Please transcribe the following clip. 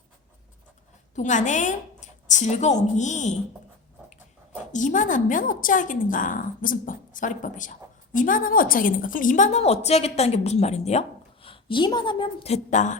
동안의 즐거움이 이만하면 어찌하겠는가? 무슨 법? 설의법이죠. 이만하면 어찌하겠는가? 그럼 이만하면 어찌하겠다는 게 무슨 말인데요? 이만하면 됐다.